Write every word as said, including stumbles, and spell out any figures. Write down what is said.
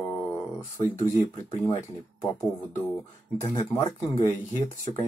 своих друзей-предпринимателей по поводу интернет-маркетинга, и это все, конечно,